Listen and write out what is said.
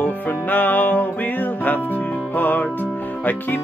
For now we'll have to part. I keep